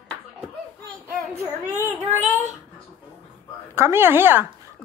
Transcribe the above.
Come here, here.